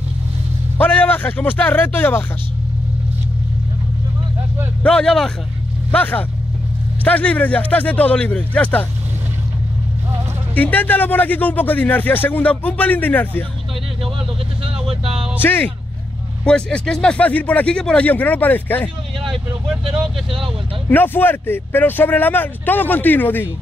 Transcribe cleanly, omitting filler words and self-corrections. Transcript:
Ahora ya bajas, como estás recto ya bajas. No, ya baja. Baja. Estás libre ya, estás de todo libre, ya está. Inténtalo por aquí con un poco de inercia, segunda, un pelín de inercia. Sí. Pues es que es más fácil por aquí que por allí, aunque no lo parezca, ¿eh? Pero fuerte no, que se da la vuelta, ¿eh? No fuerte, pero sobre la mano, todo continuo, digo.